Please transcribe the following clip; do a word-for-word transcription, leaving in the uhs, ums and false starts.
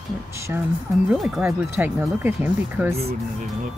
Which um, I'm really glad we've taken a look at him because We wouldn't have even looked.